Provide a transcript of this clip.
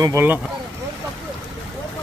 பள்ளம்.